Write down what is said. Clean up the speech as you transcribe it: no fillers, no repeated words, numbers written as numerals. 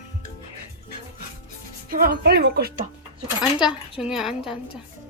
아, 빨리 먹고 싶다. 앉아, 준우야, 앉아, 앉아.